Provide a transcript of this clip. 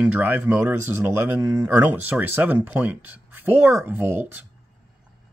Drive motor. This is an 7.4 volt.